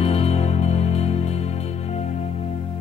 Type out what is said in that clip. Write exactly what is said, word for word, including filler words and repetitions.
(no speech)